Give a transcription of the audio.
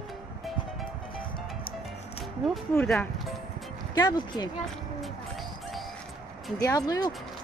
Yok burada. Gel bakayım. Diablo yok.